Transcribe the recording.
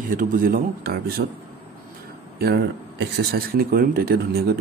সেইটো বুজি লওঁ, তাৰপিছত ইয়াৰ এক্সাৰচাইজখিনি কৰিম, তেতিয়া ধুনীয়াকৈ।